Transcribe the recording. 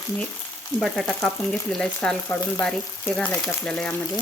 मी बटाटा कापून घेतलेला आहे साल काढून बारीक, ते घालायचं आपल्याला यामध्ये.